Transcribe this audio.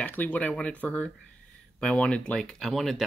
Exactly what I wanted for her, but I wanted that.